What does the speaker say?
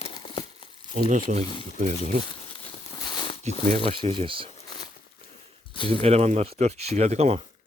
Ondan sonra yukarıya doğru gitmeye başlayacağız. Bizim elemanlar 4 kişi geldik ama.